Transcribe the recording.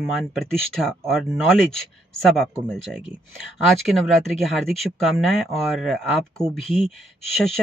मान, प्रतिष्ठा और नॉलेज सब आपको मिल जाएगी। आज के नवरात्रि की हार्दिक शुभकामनाएं और आपको भी।